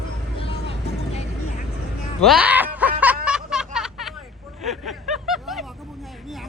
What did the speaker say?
ว้า